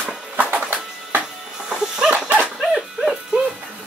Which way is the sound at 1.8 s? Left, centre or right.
Centre.